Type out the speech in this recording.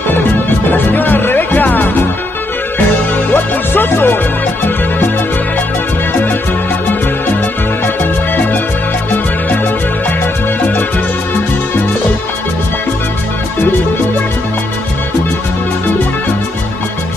La señora Rebeca Huapi Soto.